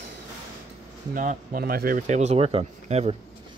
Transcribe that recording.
Not one of my favorite tables to work on, ever.